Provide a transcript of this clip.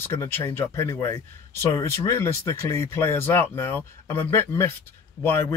Going to change up anyway. So it's realistically players out now. I'm a bit miffed why.